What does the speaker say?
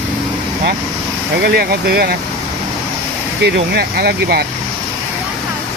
ฮะแล้วก็เรียกเขาซื้อนะ กี่ถุงเนี่ยอะไรกี่บาท